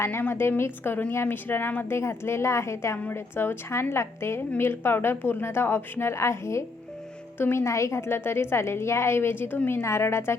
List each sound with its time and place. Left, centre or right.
0.0 s a woman's voice: left
2.0 s a woman's voice: left
7.3 s speech: left
7.6 s a woman's voice: left